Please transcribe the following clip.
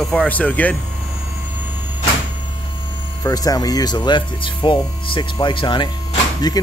So far, so good. First time we use the lift, it's full, 6 bikes on it. You can